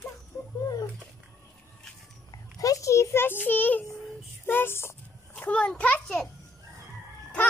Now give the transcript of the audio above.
Fishy, fishy, fish. Come on, touch it.